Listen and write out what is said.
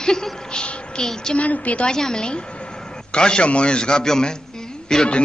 ကဲကျမတို့ပြေသွားကြမလဲ။ ကားရှောင်မောင်ရင်စကားပြောမယ်ပြီးတော့။